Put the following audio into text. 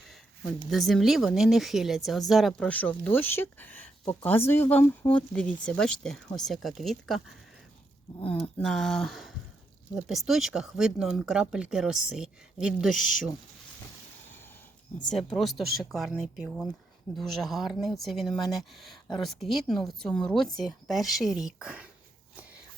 От до землі вони не хиляться. От зараз пройшов дощик, показую вам. От, дивіться, бачите, ось яка квітка. На лепесточках видно он крапельки роси від дощу. Це просто шикарний піон. Дуже гарний. Оце він у мене розквітнув в цьому році перший рік.